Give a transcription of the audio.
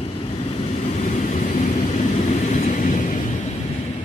(no speech)